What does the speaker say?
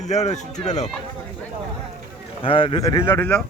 ছুটে নাও। হ্যাঁ, ঢিল দাও, ঢিল দাও।